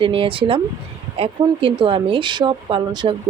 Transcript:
নিয়েছিলাম। এখন কিন্তু আমি সব পালং শাক।